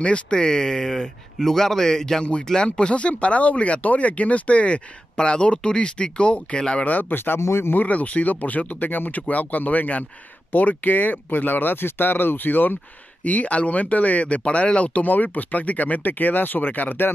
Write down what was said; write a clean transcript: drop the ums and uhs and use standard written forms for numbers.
En este lugar de Yanhuitlán, pues hacen parada obligatoria aquí en este parador turístico, que la verdad pues está muy, muy reducido. Por cierto, tengan mucho cuidado cuando vengan, porque pues la verdad sí está reducidón, y al momento de parar el automóvil pues prácticamente queda sobre carretera.